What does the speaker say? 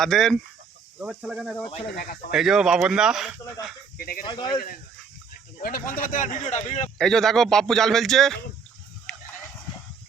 দেন। এই যে বাবনদা, এই যে দেখো পাপ্পু জাল ফেলছে।